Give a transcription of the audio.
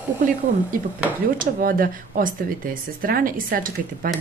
Ukoliko vam ipak proključa voda, ostavite je sa strane i sačekajte par